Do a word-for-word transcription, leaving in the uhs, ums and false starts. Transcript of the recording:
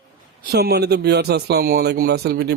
সম্মানিত ভিউয়ার্স, আসসালামু আলাইকুম। রাসেল বিডি।